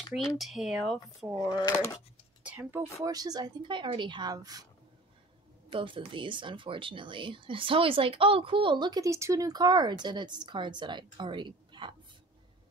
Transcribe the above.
Dreamtail for Temporal Forces. I think I already have both of these, unfortunately. It's always like, oh, cool, look at these two new cards. And it's cards that I already have.